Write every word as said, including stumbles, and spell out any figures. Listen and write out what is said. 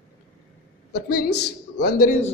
That means when there is